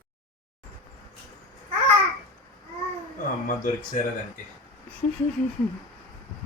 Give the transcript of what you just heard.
అమ్మ దొరికిసారా దానికి.